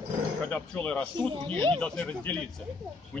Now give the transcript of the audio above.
Когда пчелы растут, они должны разделиться. У